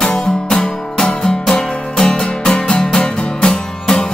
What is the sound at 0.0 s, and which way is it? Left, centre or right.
Music, centre.